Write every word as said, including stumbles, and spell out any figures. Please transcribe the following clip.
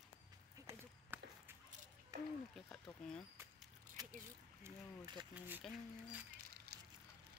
Nike ka·tokenga. Yo, tokni.